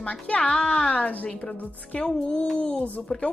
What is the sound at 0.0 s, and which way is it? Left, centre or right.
Speech, left.